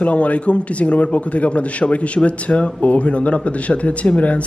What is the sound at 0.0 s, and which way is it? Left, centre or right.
A man's voice, left.